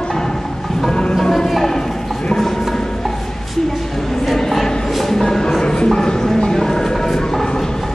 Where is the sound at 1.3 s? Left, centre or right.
Centre.